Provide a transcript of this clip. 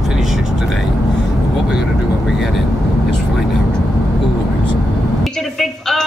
Finishes today. And what we're going to do when we get in is find out who won it. You did a big.